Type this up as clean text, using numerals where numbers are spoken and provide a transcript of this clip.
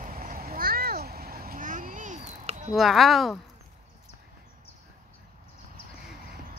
Wow. Wow.